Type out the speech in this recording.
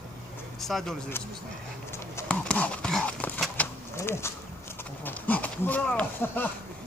Side door is this.